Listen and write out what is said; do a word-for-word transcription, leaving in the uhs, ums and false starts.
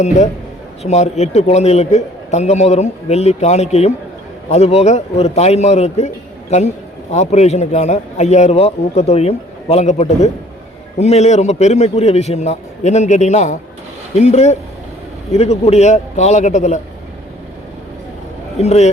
இந்த சுமார் எட்டு குழந்தைகளுக்கு தங்க மோதிரம், வெள்ளி காணிக்கையும், அதுபோக ஒரு தாய்மார்களுக்கு கண் ஆப்ரேஷனுக்கான ஐயாயிரம் ரூபா ஊக்கத்தொகையும் வழங்கப்பட்டது. உண்மையிலேயே ரொம்ப பெருமைக்குரிய விஷயம்னா என்னன்னு கேட்டிங்கன்னா, இன்று இருக்கக்கூடிய காலகட்டத்தில் இன்று.